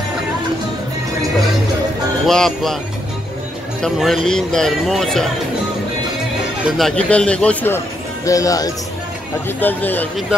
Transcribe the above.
Guapa, esa mujer linda, hermosa. Desde aquí está el negocio de la... Aquí está.